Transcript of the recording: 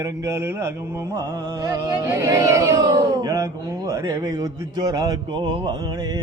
அகமமா எனக்கும் அரேவை ஒத்துச்சோராக்கோ வானே.